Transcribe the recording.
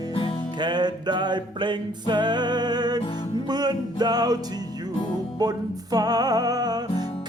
แค่ได้เปล่งแสง เหมือนดาวที่อยู่บนฟ้า